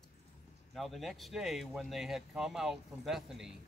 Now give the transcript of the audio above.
Now the next day, when they had come out from Bethany,